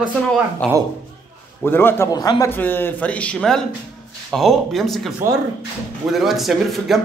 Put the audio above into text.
بس أنا ورا. اهو. ودلوقتي أبو محمد في الفريق الشمال اهو بيمسك الفار، ودلوقتي سمير في الجنب.